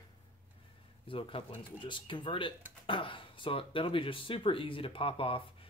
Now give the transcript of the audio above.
These little couplings will just convert it. So that'll be just super easy to pop off.